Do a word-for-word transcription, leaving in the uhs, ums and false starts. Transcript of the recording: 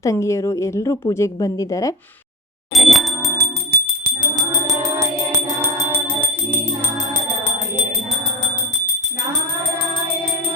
ತಂಗಿಯರು ಎಲ್ಲರೂ ಪೂಜೆಗೆ ಬಂದಿದ್ದಾರೆ.